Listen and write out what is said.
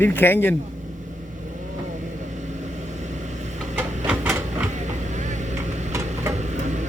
ดินแข็งเย็น